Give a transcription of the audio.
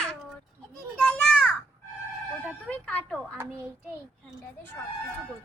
ওটা তুমি কাটো, আমি এইটা এইখানটাতে সব কিছু।